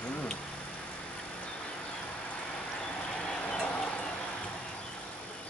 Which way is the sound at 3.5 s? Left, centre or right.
Left.